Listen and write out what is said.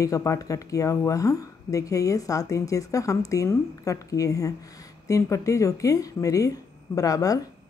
का part cut किया हुआ है। देखिए ये 7 इंच इसका हम 3 कट किए हैं, 3 पट्टी जो कि मेरी बराबर।